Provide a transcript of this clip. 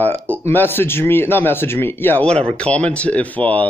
Message me, not message me, yeah, whatever, comment if